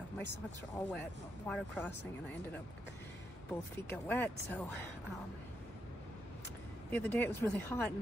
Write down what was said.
My socks were all wet, water crossing, and I ended up, both feet got wet. So the other day it was really hot and